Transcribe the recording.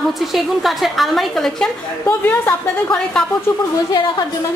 হচ্ছে সেগুন কাঠের আলমারি কালেকশন। তো ভিউয়ার্স, আপনাদের ঘরে কাপড় চোপড় গুছিয়ে রাখার জন্য।